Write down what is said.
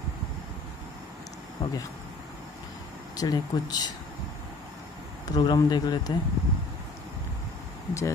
हो गया। चलिए कुछ प्रोग्राम देख लेते हैं।